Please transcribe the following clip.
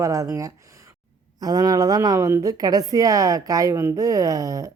வராதுங்க. அதனால தான் நான் வந்து கடைசியாக காய் வந்து.